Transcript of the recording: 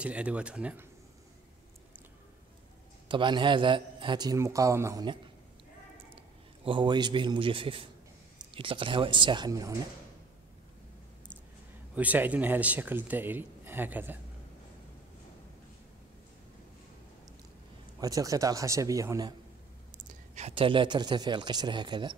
الأدوات هنا. طبعا هذه المقاومة هنا، وهو يشبه المجفف، يطلق الهواء الساخن من هنا، ويساعدنا هذا الشكل الدائري هكذا. وهذه القطع الخشبية هنا حتى لا ترتفع القشرة هكذا.